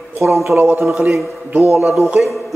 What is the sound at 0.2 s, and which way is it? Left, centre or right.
Speech, right.